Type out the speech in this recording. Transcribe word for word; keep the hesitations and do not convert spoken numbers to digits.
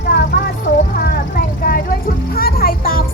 กามาศโสภาแต่งกายด้วยชุดผ้าไทยตาม